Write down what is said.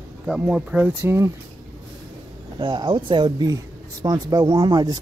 Got more protein. I would say I would be sponsored by Walmart. Just